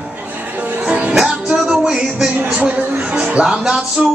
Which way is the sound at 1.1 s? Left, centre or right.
Centre.